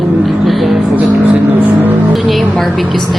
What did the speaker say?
Forget to send also. Gusto niya yung barbecue style.